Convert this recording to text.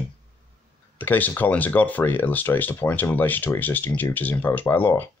The case of Collins and Godfrey illustrates the point in relation to existing duties imposed by law.